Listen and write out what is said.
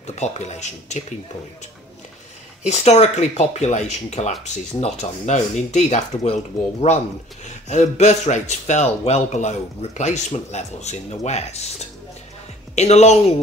the population tipping point. Historically, population collapse is not unknown. Indeed, after World War I, birth rates fell well below replacement levels in the West. In the long